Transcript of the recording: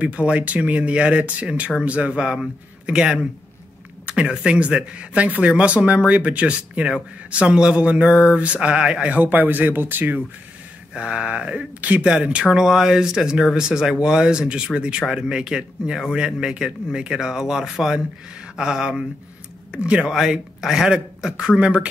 Be polite to me in the edit in terms of, again, things that thankfully are muscle memory, but just, some level of nerves. I hope I was able to keep that internalized, as nervous as I was, and just really try to make it, own it and make it a lot of fun. I had a crew member.